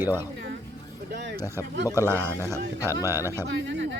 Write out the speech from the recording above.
หรือเปล่า นะครับมกรานะครับที่ผ่านมานะครับ